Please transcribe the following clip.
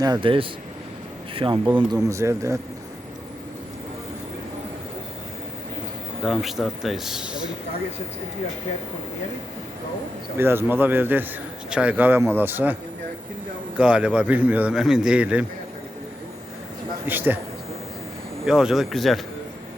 Neredeyiz? Şu an bulunduğumuz yerde Darmstadt'tayız. Biraz mola verdi. Çay kahve molası. Galiba, bilmiyorum, emin değilim. İşte yolculuk güzel.